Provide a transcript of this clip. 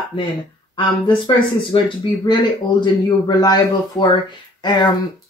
Happening. This person is going to be really holding you reliable for